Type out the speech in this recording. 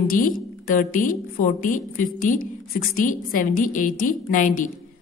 20, 30, 40, 50, 60, 70, 80, 90.